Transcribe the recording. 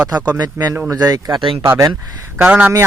কথা কমিটমেন্ট অনুযায়ী কাটিং পাবেন। কারণ আমি